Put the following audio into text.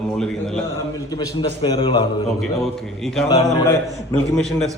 മുകളിലിരിക്കുന്നല്ലേ? Milk മെഷീന്റെ സ്പെയറുകളാണ്. Okay, ഈ കാണുന്നതാണ് നമ്മുടെ മിൽക്ക് മെഷീന്റെ.